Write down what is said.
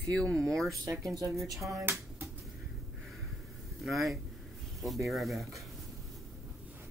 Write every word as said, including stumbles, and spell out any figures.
Few more seconds of your time, and I will be right back.